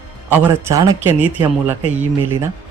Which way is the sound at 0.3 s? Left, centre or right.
Centre.